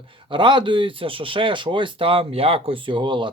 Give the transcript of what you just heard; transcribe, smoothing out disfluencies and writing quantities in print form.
Радуються, що ще щось там якось його.